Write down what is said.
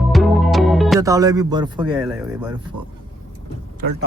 आता आलोय मी बर्फ घ्यायला. बर्फ चल.